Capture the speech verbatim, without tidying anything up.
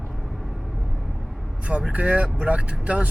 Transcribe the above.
Fabrikaya bıraktıktan